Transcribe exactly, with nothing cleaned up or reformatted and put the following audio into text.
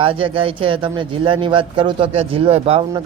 આ જે ગાય છે, તમને જિલ્લાની વાત કરું તો કે જિલ્લો ભાવનગર.